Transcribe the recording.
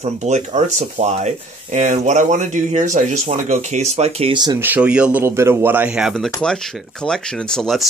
From Blick Art Supply. And what I want to do here is I just want to go case by case and show you a little bit of what I have in the collection. And so let's